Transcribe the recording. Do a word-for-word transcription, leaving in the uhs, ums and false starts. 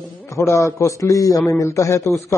थोड़ा कॉस्टली हमें मिलता है, तो उसका।